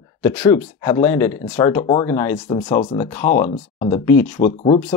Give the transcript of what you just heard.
The troops had landed and started to organize themselves into columns on the beach with groups of